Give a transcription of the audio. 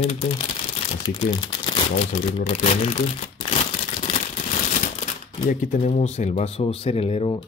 Así que vamos a abrirlo rápidamente. Y aquí tenemos el vaso cerealero.